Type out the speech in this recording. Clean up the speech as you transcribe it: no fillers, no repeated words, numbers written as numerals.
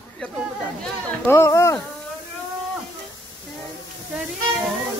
Oo.